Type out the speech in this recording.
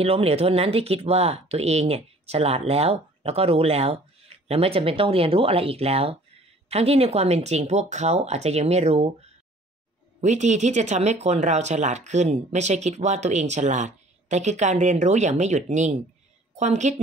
ล้มเหลวเท่านั้นที่คิดว่าตัวเองเนี่ยฉลาดแล้วแล้วก็รู้แล้ว และไม่จำเป็นต้องเรียนรู้อะไรอีกแล้ว ทั้งที่ในความเป็นจริงพวกเขาอาจจะยังไม่รู้ วิธีที่จะทำให้คนเราฉลาดขึ้น ไม่ใช่คิดว่าตัวเองฉลาด แต่คือการเรียนรู้อย่างไม่หยุดนิ่ง ความคิด